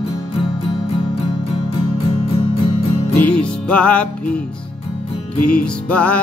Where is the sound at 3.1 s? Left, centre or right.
Centre.